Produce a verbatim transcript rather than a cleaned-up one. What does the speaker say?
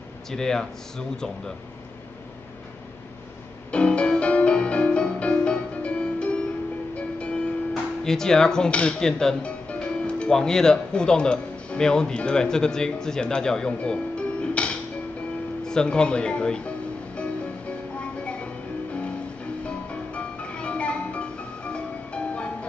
这个啊，十五种的。因为既然要控制电灯，网页的互动的没有问题，对不对？这个之之前大家有用过，声控的也可以。关灯，开灯，关灯。